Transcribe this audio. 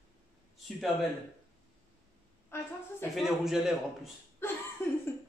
Super belle. Attends, ça c'est Elle fait des rouges à lèvres en plus.